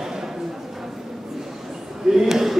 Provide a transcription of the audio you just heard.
Please.